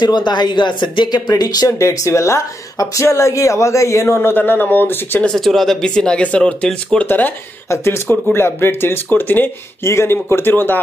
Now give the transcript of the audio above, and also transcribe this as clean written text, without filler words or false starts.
ಇರುವಂತಹ ಈಗ ಸದ್ಯಕ್ಕೆ ಪ್ರೆಡಿಕ್ಷನ್ ಡೇಟ್ಸ್ ಇವೆಲ್ಲ. ಅಫಿಷಿಯಲ್ ಆಗಿ ಯಾವಾಗ ಏನು ಅನ್ನೋದನ್ನ ನಮ್ಮ ಒಂದು ಶಿಕ್ಷಣ ಸಚಿವರಾದ BC Nagesh ಅವರು ತಿಳಿಸ್ಕೊಡ್ತಾರೆ. ಅದು ತಿಳಿಸ್ಕೊಟ್ ಕೂಡಲೇ ಅಪ್ಡೇಟ್ ತಿಳಿಸ್ಕೊಡ್ತೀನಿ. ಈಗ ನಿಮ್ಗೆ ಕೊಡ್ತಿರುವಂತಹ.